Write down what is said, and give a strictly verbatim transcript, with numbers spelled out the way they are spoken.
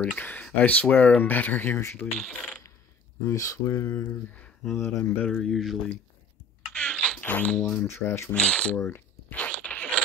I swear I'm better usually. I swear that I'm better usually. I don't know why I'm trash when I record.